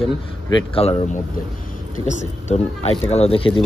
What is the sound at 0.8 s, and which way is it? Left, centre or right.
Speech, left.